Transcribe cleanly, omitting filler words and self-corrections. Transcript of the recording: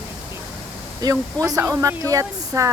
Yung pusa umakyat sa